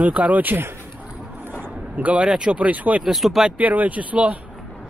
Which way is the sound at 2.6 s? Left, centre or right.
Right.